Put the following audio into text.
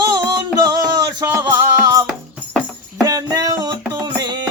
সুন্দর স্বভাব জেনেও তুমি।